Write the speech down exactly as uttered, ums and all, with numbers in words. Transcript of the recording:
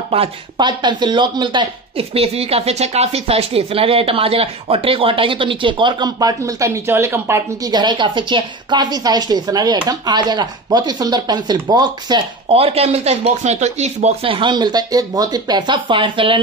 पांच पांच pencil lock मिलता है। स्पेस भी काफी अच्छा है, काफी सारे स्टेशनरी आइटम आ जाएगा। और ट्रे को हटाएंगे तो नीचे एक और कंपार्टमेंट मिलता है, नीचे वाले कंपार्टमेंट की गहराई काफी अच्छी है, काफी सारे स्टेशनरी आइटम आ जाएगा। बहुत ही सुंदर पेंसिल बॉक्स है। और क्या मिलता है इस बॉक्स में, तो इस बॉक्स में हमें मिलता है एक बहुत ही प्यारा फायर सिलेंडर।